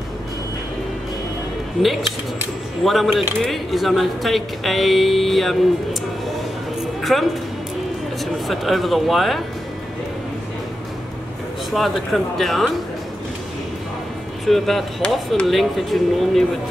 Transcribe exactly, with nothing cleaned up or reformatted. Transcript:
Next, what I'm gonna do is I'm gonna take a um, crimp that's gonna fit over the wire, slide the crimp down to about half the length that you normally would.